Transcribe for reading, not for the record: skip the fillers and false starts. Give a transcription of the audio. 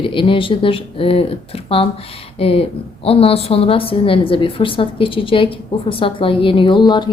Enerjidir tırpan. Ondan sonra sizin elinize bir fırsat geçecek. Bu fırsatla yeni yollar,